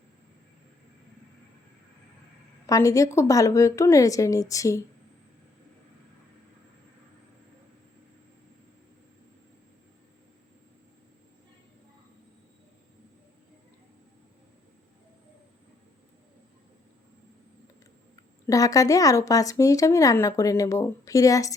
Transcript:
পানি দিয়ে খুব ভালোভাবে একটু নেড়ে চেড়ে নিচ্ছি। ঢাকা দিয়ে আরও 5 মিনিট আমি রান্না করে নেব। ফিরে আসছি।